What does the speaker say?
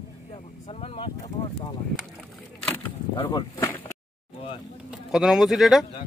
কত নম্বর সিট এটা?